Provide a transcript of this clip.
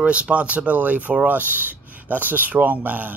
Responsibility for us. That's the strong man.